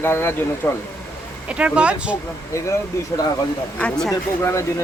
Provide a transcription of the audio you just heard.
গারারার জন্য চলে। এটার গজ? এগুলো 200 টাকা গজ থাকবে। হলুদের প্রোগ্রামের জন্য।